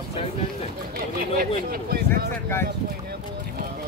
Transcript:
Same, guys.